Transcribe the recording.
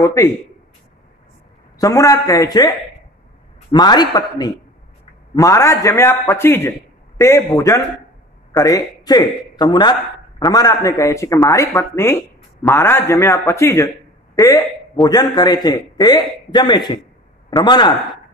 કરોતિ. શંભુનાથ કહે છે, મારી પત્ની મારા જમ્યા પછી જ તે ભોજન કરે છે. શંભુનાથ રમાનાથને કહે છે કે મારી પત્ની મારા જમ્યા પછી જ તે ભોજન કરે છે, તે જમે છે. રમાનાથ.